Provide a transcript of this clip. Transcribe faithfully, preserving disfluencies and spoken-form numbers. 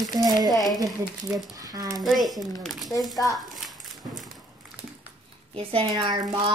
Okay. Get the Japan Wait. Singles. We've got Yes, and our mom.